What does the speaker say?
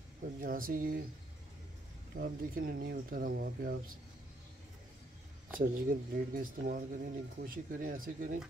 और जहाँ से ये आप देखें ना नहीं उतरा, वहाँ पे आप सर्जिकल ब्लेड का इस्तेमाल करें, लेकिन कोशिश करें ऐसे करें।